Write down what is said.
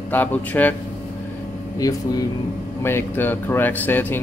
Double check if we make the correct setting.